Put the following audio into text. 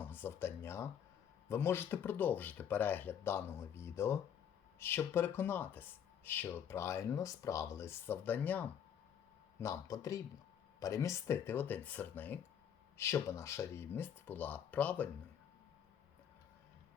Завдання ви можете продовжити перегляд даного відео, щоб переконатись, що ви правильно справились з завданням. Нам потрібно перемістити один сірник, щоб наша рівність була правильною.